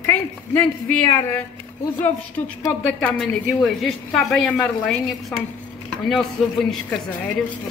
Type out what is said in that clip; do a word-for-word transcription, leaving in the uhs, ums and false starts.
Quem não tiver os ovos todos pode deitar maneira de hoje. Este está bem amarelinho, que são os nossos ovinhos caseiros.